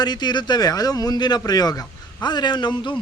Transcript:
ರೀತಿ ಇರುತ್ತವೆ. ಅದು ಮುಂದಿನ ಪ್ರಯೋಗ. ಆದರೆ ನಮ್ಮದು.